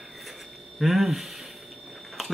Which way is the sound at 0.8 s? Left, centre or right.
Centre.